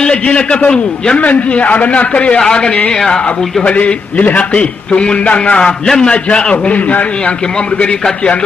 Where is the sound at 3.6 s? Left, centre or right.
Left.